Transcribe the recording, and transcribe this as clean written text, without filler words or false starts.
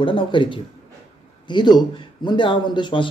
ಕೂಡ ನಾವು ಕರಿತೀವಿ. ಇದು ಮುಂದೆ ಆ ಒಂದು ಶ್ವಾಸ.